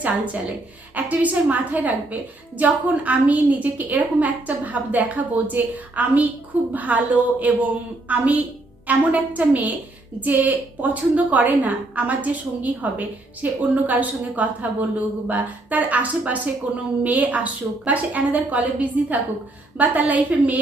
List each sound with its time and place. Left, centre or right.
0.9 s a woman's voice: right